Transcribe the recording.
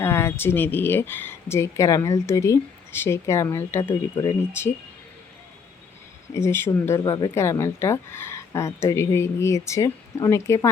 চিনি দিয়ে যে ক্যারামেল তৈরি, সেই ক্যারামেলটা তৈরি করে নিচ্ছি। এই যে সুন্দরভাবে ক্যারামেলটা তৈরি হয়ে গিয়েছে। অনেকে।